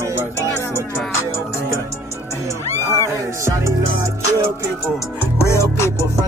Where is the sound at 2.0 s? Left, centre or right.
Right.